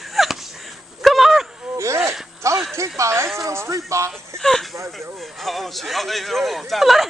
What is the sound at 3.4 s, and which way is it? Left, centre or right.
Music, right.